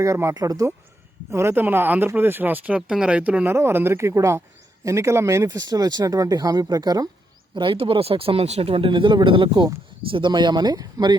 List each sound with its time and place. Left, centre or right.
0.0 s speech: right
1.3 s speech: right; by 3.4 s centre
3.4 s speech: right
7.5 s speech: right
10.2 s speech: right